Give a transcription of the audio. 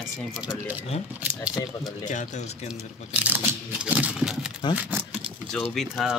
ऐसे ही पकड़ लिया। हाँ? ऐसे ही पकड़ लिया। क्या था उसके अंदर पकड़ने के लिए? हाँ? जो भी था।